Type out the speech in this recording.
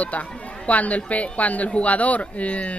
Cuando el jugador